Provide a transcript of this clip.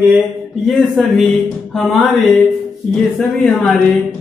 ये सभी हमारे।